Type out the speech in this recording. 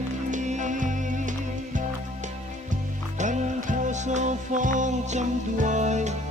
Kan thaw so fang cham duai.